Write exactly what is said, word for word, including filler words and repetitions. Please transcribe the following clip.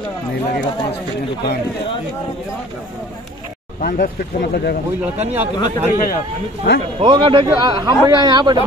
नहीं लगेगा पाँच फीट में दुकान, पाँच दस फीट का मतलब जगह। कोई लड़का नहीं आपके पास? होगा देखिए, हम भैया यहाँ पर।